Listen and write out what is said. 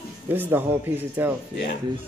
This is the whole piece itself. Yeah.